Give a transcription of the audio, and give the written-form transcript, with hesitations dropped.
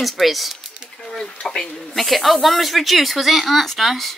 Sainsbury's. Make our own toppings. Make it. Oh, one was reduced, was it? Oh, that's nice.